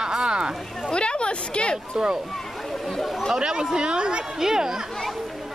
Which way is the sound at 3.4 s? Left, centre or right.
Right.